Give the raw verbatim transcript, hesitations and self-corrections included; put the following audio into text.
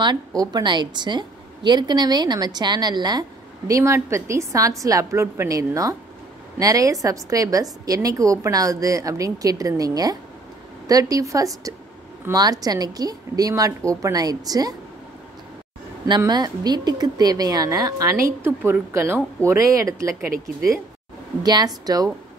மார்ட் open ஆயிடுச்சு. ஏற்கனவே நம்ம சேனலில் டிமார்ட் பற்றி ஷார்ட்ஸில் அப்லோட் பண்ணியிருந்தோம். நிறைய சப்ஸ்கிரைபர்ஸ் என்றைக்கு ஓப்பன் ஆகுது அப்படின்னு கேட்டிருந்தீங்க. Thirty first March அன்னைக்கு டிமார்ட் ஓப்பன் ஆயிடுச்சு. நம்ம வீட்டுக்கு தேவையான அனைத்து பொருட்களும் ஒரே இடத்துல கிடைக்குது. Gas stove.